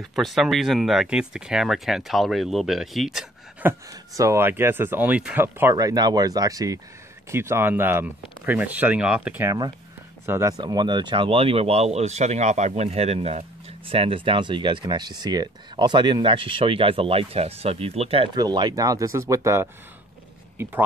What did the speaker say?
For some reason, I guess the camera can't tolerate a little bit of heat. So I guess it's the only part right now where it actually keeps on pretty much shutting off the camera. So that's one other challenge. Well, anyway, while it was shutting off, I went ahead and sanded this down so you guys can actually see it. Also, I didn't actually show you guys the light test. So if you look at it through the light now, this is with the